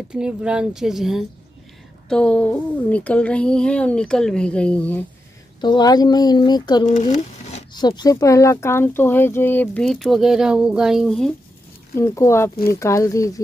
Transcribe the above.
इतनी ब्रांचेज हैं तो निकल रही हैं और निकल भी गई हैं। तो आज मैं इनमें करूँगी सबसे पहला काम तो है जो ये बीट वगैरह उगाई हैं इनको आप निकाल दीजिए।